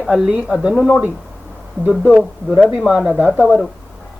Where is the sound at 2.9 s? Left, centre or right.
Centre.